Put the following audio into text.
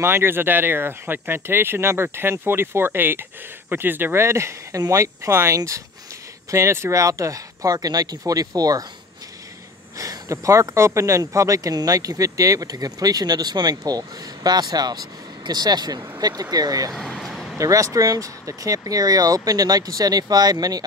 Reminders of that era, like plantation number 1044-8, which is the red and white pines planted throughout the park in 1944. The park opened in public in 1958 with the completion of the swimming pool, bathhouse, concession, picnic area. The restrooms, the camping area opened in 1975. Many